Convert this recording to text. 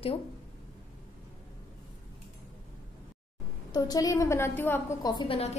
हूँ। तो चलिए मैं बनाती हूँ, आपको कॉफ़ी बना के।